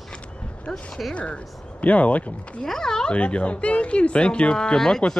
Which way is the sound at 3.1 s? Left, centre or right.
Left.